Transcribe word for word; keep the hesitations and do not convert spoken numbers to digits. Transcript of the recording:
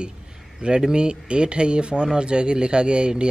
Redmi eight है ये phone और जो कि लिखा गया है इंडिया।